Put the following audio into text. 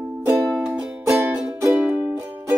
(no speech)